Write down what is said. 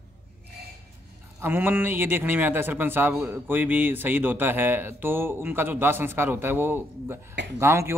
अमूमन ये देखने में आता है सरपंच साहब, कोई भी शहीद होता है तो उनका जो दाह संस्कार होता है वो गांव की।